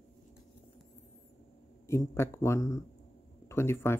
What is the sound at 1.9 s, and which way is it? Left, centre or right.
Speech, centre.